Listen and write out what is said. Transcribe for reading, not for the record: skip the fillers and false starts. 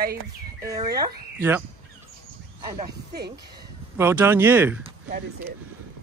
Area. Yep. And I think. Well done you. That is it.